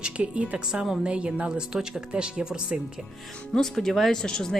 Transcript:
І так само в неї на листочках теж є ворсинки. Ну, сподіваюся, що з нею.